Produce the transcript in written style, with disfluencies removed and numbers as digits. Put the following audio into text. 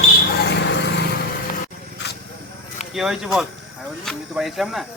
কি হয়েছে বল? আমি বলছি তুমি তো বাড়ি না।